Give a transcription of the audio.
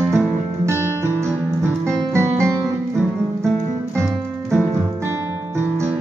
(no speech)